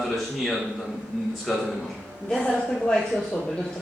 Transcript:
Чи ні, я сказати не можу. Де зараз перебувають ці особи?